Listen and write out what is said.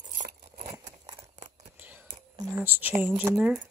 It has change in there.